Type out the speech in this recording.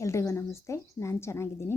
ಎಲ್ರಿಗೂ ನಮಸ್ತೆ. ನಾನು ಚೆನ್ನಾಗಿದ್ದೀನಿ.